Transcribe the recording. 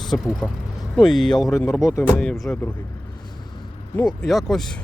Сипуха. Ну і алгоритм роботи в неї вже другий. Ну, якось.